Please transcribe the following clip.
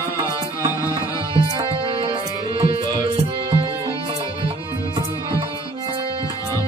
ভালোবাসো মোর গান।